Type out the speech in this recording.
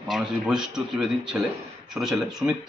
মাননীয় শ্রী বশিষ্ঠ ত্রিবেদীর ছেলে, ছোট ছেলে সুমিত।